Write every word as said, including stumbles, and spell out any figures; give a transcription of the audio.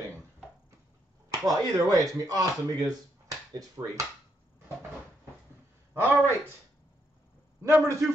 Well, either way, it's gonna be awesome because it's free. All right. Number two.